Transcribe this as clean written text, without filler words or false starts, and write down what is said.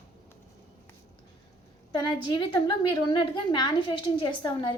తన జీవితంలో మీరు ఉన్నట్టుగా మేనిఫెస్టింగ్ చేస్తూ ఉన్నారు.